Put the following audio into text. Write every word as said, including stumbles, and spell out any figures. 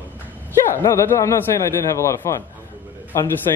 Yeah, no, that, I'm not saying I didn't have a lot of fun. I'm good with it. I'm just saying.